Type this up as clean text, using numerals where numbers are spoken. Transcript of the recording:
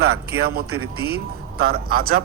কেয়ামতের দিন তার আযাব।